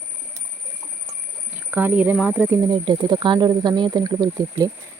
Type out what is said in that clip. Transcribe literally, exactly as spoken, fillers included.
ಖಾಲಿ ಇರೆ ಮಾತ್ರ ತಿಂದುಂಡ ಎಡ್ಡೆ ಅತ್ತ್. ಇತ್ತೆ ಕಾಂಡೊಡ್ದು ಸಮೇತ ನಿಕುಲು ಪೊರಿತ್ ಇಪ್ಪುಲೆ.